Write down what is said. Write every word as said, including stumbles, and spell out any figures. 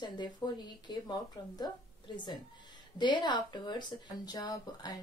And therefore he came out from the prison. There afterwards, Punjab and.